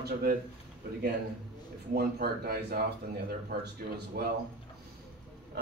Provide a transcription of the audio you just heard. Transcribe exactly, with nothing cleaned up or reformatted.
Of it, but again, if one part dies off, then the other parts do as well.